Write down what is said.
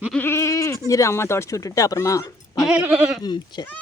இரு, அம்மா தொடச்சி விட்டுட்டு அப்புறமா. ம், சரி.